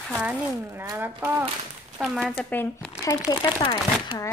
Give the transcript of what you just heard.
คะหนึ่งนะ แล้วก็ต่อมาจะเป็นแพนเค้กกระต่ายนะคะ